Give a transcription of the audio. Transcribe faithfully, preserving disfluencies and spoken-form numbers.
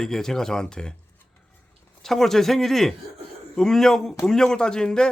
이게 제가 저한테. 참고로 제 생일이 음력 음력으로 따지는데.